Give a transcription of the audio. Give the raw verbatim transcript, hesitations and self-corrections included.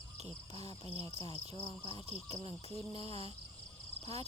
เก็บภาพบรรยากาศช่วงพระอาทิตย์กำลังขึ้นนะคะ พระ